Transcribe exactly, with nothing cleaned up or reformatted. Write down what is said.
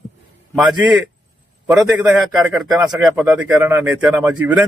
माझी परत एकदा ह्या कार्यकर्त्यांना, सगळ्या पदाधिकाऱ्यांना, नेत्यांना माझी विनंती.